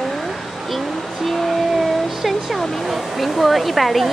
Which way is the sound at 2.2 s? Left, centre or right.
Centre.